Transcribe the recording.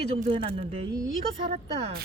정도 해놨는데 이거 살았다.